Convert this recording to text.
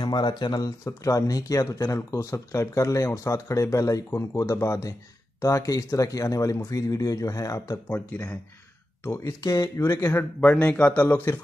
हमारा channel subscribe नहीं किया तो चैनल को सब्सक्राइब कर लें और साथ खड़े बेल आइकन को दबा दें ताकि इस तरह की आने वाली मुफीद वीडियो जो है आप तक पहुंचती रहें। तो इसके यूरिक एसिड बढ़ने का ताल्लुक सिर्फ